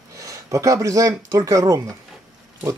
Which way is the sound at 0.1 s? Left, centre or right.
Right.